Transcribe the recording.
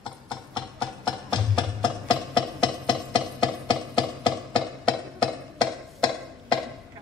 (no speech)